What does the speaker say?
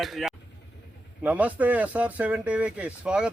నమస్తే, SR7 టీవీకి స్వాగతం.